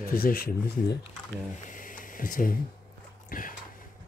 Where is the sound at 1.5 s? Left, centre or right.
Left.